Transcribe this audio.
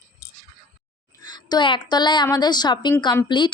তো একতলায় আমাদের shopping complete.